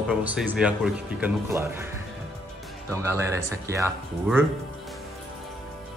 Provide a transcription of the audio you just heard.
Para vocês verem a cor que fica no claro. Então, galera, essa aqui é a cor.